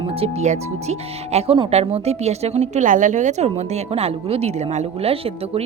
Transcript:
হচ্ছে পেঁয়াজ কুচি। এখন ওটার মধ্যে পেঁয়াজটা যখন একটু লাল লাল হয়ে গেছে, ওর মধ্যে এখন আলুগুলো দিয়ে দিলাম। আলুগুলো আর সেদ্ধ করি।